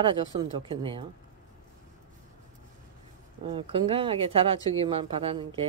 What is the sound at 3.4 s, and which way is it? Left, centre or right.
Speech, centre.